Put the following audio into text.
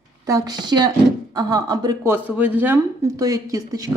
Так, ще, ага, абрикосовий джем, то є тістечка.